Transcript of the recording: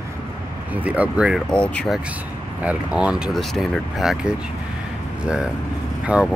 The upgraded Alltrax added on to the standard package. The power.